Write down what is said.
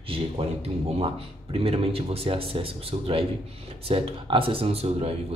G41. Vamos lá. Primeiramente você acessa o seu Drive, certo? Acessando o seu Drive,